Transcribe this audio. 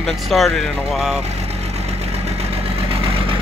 Been started in a while.